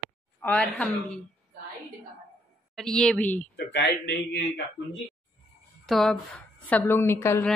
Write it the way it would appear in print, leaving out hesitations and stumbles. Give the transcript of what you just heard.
और हम भी, और ये भी। तो गाइड नहीं का कुंजी। तो अब सब लोग निकल रहे।